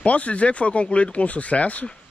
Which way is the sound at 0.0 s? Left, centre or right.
Left.